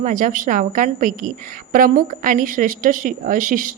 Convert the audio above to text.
माझ्या श्रावकांपैकी प्रमुख आणि श्रेष्ठ.